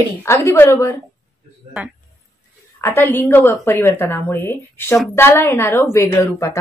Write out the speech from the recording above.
अगदी बरोबर. आता लिंग परिवर्तनामुळे शब्दाला येणारं वेगळं रूप आता.